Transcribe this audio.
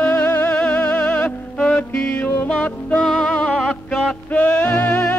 E chi m'attacca a te.